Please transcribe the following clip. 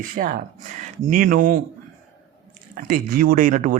నేను అంటే జీవుడైనటువంటి.